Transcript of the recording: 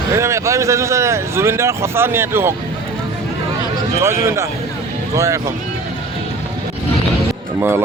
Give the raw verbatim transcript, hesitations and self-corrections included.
এই আমি এটাই বিচাৰিছোঁ যে জুবিন দাৰ সঁচা ন্যায়টো হওক। জয় জুবিন দা, জয় অসম। মই অলপ।